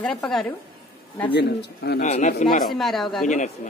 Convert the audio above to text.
నగరప్ప గారు, నరసింహారావు గారు.